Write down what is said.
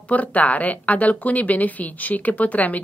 Portare ad alcuni benefici che potremmo.